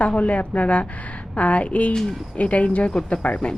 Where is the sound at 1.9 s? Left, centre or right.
Centre.